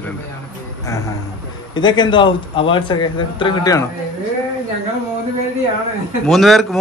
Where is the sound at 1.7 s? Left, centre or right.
Centre.